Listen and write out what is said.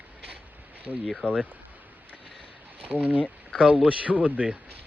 Поїхали. Повні калоші води.